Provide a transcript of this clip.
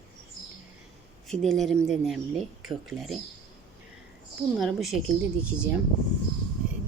Fidelerim de nemli, kökleri. Bunları bu şekilde dikeceğim.